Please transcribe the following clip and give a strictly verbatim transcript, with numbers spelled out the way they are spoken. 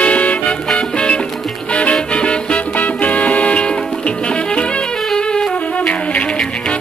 (no speech)